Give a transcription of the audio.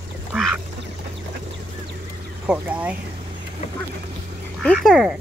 Poor guy. Beaker.